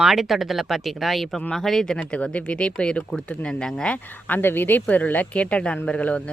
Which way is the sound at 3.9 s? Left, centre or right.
Left.